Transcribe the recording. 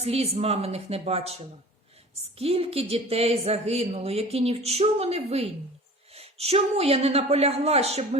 Сліз маминих не бачила. Скільки дітей загинуло, які ні в чому не винні. Чому я не наполягла, щоб ми